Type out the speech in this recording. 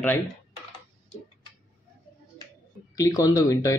Drive. Click on the Ventoy.